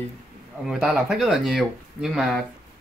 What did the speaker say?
Người ta làm fake rất là nhiều, nhưng mà.